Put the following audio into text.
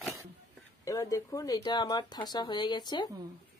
এবার দেখুন এটা আমার ঠাসা হয়ে গেছে।